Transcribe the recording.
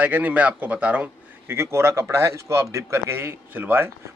आएगा नहीं, मैं आपको बता रहा हूँ, क्योंकि कोरा कपड़ा है, इसको आप डिप करके ही सिलवाएं।